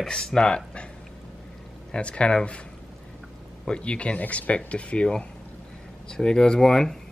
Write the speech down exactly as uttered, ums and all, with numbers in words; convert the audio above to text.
Like snot. That's kind of what you can expect to feel. So there goes one.